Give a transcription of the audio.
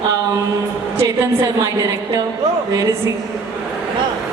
Chetan sir, my director, where is he?